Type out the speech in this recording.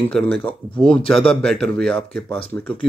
करने का वो ज़्यादा बेटर वे आपके पास में, क्योंकि।